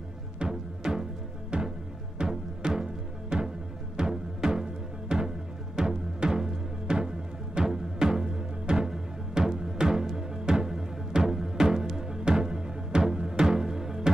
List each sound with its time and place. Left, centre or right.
0.4 s music: centre